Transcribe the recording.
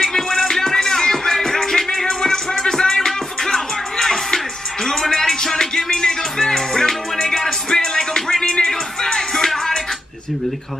Me when I'm down and out. I came in here with a purpose, I ain't round for clout. Illuminati tryna get me, nigga. But I'm the one they gotta spin like a Britney, nigga. Through the hot. Is he really calling?